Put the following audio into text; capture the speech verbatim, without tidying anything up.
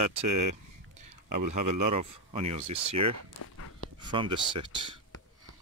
That uh, I will have a lot of onions this year from the set.